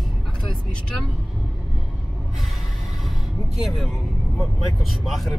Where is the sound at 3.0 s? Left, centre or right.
Centre.